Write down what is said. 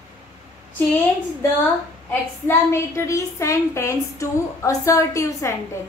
Change the exclamatory sentence to assertive sentence.